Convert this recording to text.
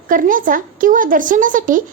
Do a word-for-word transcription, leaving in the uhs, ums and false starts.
करण्याचा किंवा दर्शनासाठी.